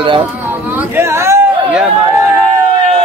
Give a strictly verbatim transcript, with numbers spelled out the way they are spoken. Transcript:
ये है। ये।